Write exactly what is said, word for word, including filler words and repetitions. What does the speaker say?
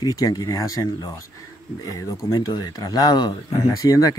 Cristian, quienes hacen los eh, documentos de traslado para la hacienda.